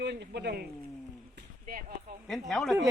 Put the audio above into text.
บ่ต้อง แดดออกเขา เป็นแถวเลย